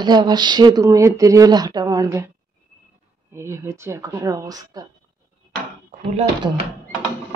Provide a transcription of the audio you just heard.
তাহলে আবার সে 2 মিনিট দেরি হলে হাঁটা মারবে। এই হয়েছে এখনের অবস্থা। খোলা তো।